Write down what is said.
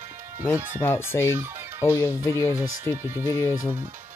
Comments about saying, oh, your videos are stupid, your videos are.